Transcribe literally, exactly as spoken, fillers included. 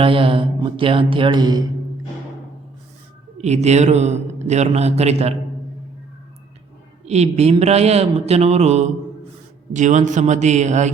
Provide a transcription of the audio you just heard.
ರಾಯ ಮುತ್ಯ ಅಂತ ಹೇಳಿ ಈ ದೇವರು ದೇವ್ರನ್ನ ಕರೀತಾರೆ. ಈ ಭೀಮರಾಯ ಮುತ್ಯನವರು ಜೀವಂತ ಸಮಾಧಿ ಆಗಿ.